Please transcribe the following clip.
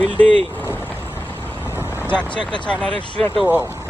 Building যাচ্ছে একটা China রেস্টুরেন্টও।